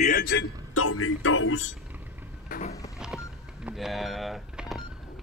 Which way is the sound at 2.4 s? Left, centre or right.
Left.